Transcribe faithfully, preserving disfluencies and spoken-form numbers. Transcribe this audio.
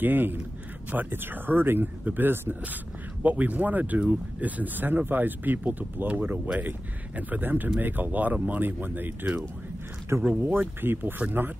Game, but it's hurting the business. What we want to do is incentivize people to blow it away and for them to make a lot of money when they do. To reward people for not